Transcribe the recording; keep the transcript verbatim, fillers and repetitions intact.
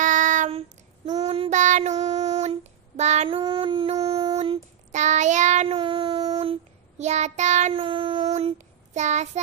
নুন বা নুন বা নুন নুন তায়া নুন ইয়াতা নুন। সা।